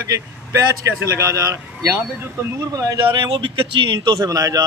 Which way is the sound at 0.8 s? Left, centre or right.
Right.